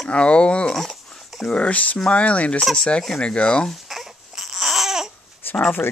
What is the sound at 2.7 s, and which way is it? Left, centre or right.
Speech, centre.